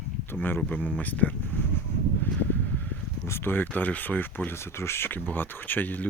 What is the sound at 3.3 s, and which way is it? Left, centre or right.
Speech, left.